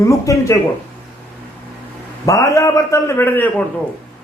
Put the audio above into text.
విముక్తిని చేయకూడదు, భార్యాభర్తల్ని విడదీయకూడదు.